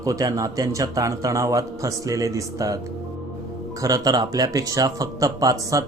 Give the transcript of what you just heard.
त्या नात्यांच्या ताणतणावात फसलेले दिसतात. खरं तर आपल्यापेक्षा फक्त 5-7.